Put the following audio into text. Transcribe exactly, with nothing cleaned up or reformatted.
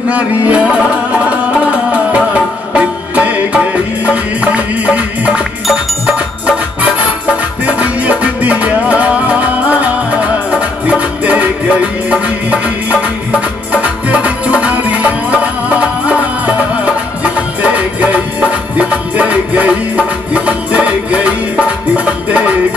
नरिया दिल ले गई, तेरी ये बिंदिया दिल ले गई, तेरी चुनरिया दिल ले गई, दिल ले गई, दिल ले गई, दिल ले।